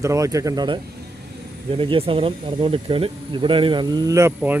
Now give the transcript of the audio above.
മുദ്രാവാക്യമൊക്കെ ഉണ്ട് അവിടെ. ജനകീയ സമരം നടന്നുകൊണ്ടിരിക്കുകയാണ്. ഇവിടെയാണെങ്കിൽ നല്ല പണി.